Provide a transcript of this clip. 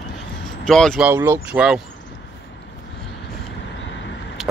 Drives well, looks well.